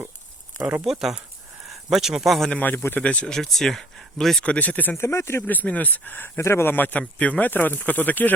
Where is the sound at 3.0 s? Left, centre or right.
Left.